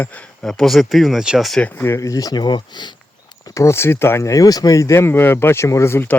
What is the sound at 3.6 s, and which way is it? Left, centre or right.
Speech, left.